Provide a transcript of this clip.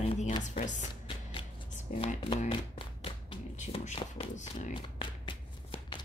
Anything else for us, Spirit? No. Two more shuffles. No.